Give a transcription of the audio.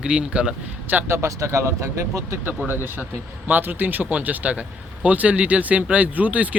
Green colour, চারটা পাঁচটা colour থাকবে প্রত্যেকটা প্রোডাক্টের সাথে, মাত্র 350 টাকায়। Wholesale retail same price. দ্রুত স্ক্রিন।